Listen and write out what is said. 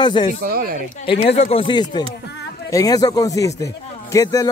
Entonces, $5. En eso consiste. En eso consiste. ¿Qué te lo